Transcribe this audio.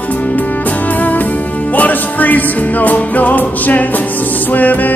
Water's freezing, no chance of swimming.